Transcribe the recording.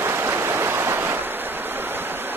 (no speech)